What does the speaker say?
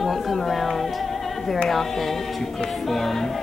Won't come around very often. To perform.